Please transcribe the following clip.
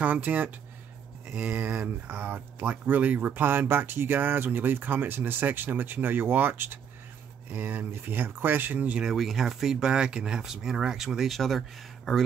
Content, and like really replying back to you guys when you leave comments in the section and let you know you watched. And if you have questions, you know, we can have feedback and have some interaction with each other. I really